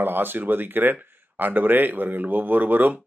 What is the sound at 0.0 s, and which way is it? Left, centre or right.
Speech, right.